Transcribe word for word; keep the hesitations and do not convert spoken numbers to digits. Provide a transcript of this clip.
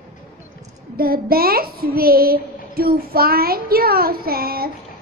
The best way to find yourself.